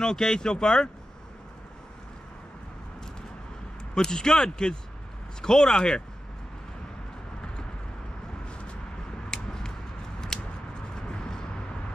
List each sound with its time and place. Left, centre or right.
0.0 s speech: centre
3.9 s speech: centre
8.5 s vehicle: left
9.3 s a sound: centre
11.0 s vehicle: centre